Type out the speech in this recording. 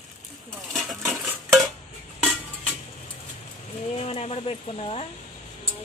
ఏమైనా ఎమ్మడ పెట్టుకున్నావా?